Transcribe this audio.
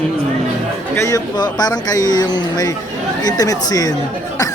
Kayo po, parang kayo yung may intimate scene.